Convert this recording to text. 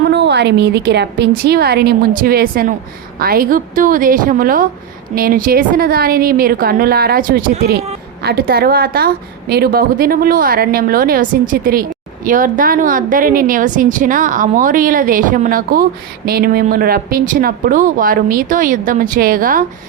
వారి మీదికి రప్పించి వారిని ముంచివేసెను. ఐగుప్తు దేశములో నేను చేసిన దానిని మీరు కన్నులారా చూచితిరి. అటు తరువాత మీరు బహుదినములు అరణ్యంలో నివసించితిరి. యొర్దాను అద్దరిని నివసించిన అమోరీయుల దేశమునకు నేను మిమ్మును రప్పించినప్పుడు వారు మీతో యుద్ధము చేయగా.